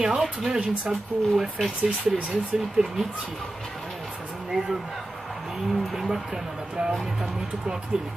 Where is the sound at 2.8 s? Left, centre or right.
Right.